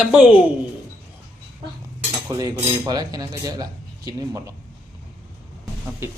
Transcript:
บู เอาโคเลโคเลพอแล้วแค่นั้นก็เยอะละ กินไม่หมดหรอก เอาปิด